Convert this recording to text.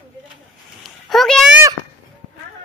हो गया।